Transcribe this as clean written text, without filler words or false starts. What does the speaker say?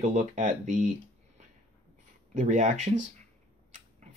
A look at the reactions.